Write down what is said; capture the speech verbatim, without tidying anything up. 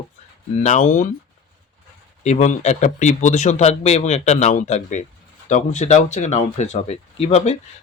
Noun এবং একটা preposition থাকবে এবং একটা নাউন থাকবে, তখন সেটা হচ্ছে নাউন ফ্রেজ হবে। কিভাবে?